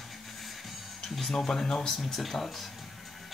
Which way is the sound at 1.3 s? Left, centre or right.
Centre.